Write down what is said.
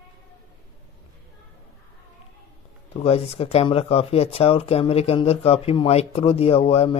तो गाइस इसका कैमरा काफ़ी अच्छा है और कैमरे के अंदर काफ़ी माइक्रो दिया हुआ है।